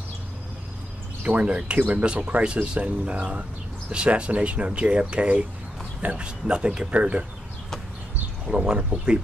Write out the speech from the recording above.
During the Cuban Missile Crisis and assassination of JFK, that's nothing compared to all the wonderful people.